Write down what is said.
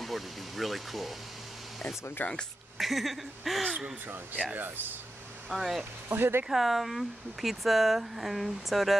Board would be really cool. And swim trunks. And swim trunks, yes. All right. Well, here they come. Pizza and soda.